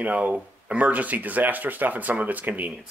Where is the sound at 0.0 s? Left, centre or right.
Right.